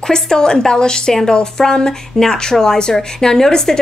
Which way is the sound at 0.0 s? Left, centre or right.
Centre.